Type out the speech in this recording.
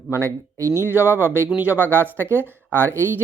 মানে এই নীল জবা বা বেগুনি জবা গাছ থেকে। আর এই যে।